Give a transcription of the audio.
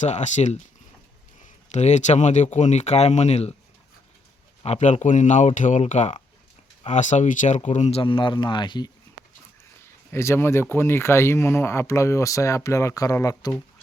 असेल तर याच्यामध्ये कोणी काय म्हणेल, आपल्याला कोणी नाव ठेवल का, असा विचार करून जमणार नाही. याच्यामध्ये कोणी काही म्हणू, आपला व्यवसाय आपल्याला करावा लागतो.